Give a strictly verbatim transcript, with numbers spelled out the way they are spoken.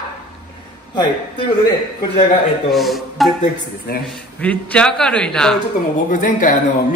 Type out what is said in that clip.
はい、ということでこちらが、えっと、ゼットエックスですね。めっちゃ明るいな。これちょっともう僕前回あの。